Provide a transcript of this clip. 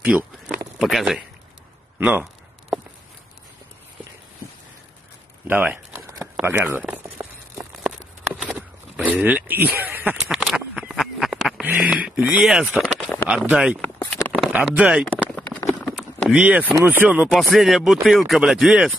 Пил. Покажи. Ну. Давай. Показывай. Бля. Вес. Отдай. Отдай. Вес. Ну все, ну последняя бутылка, блядь, вес.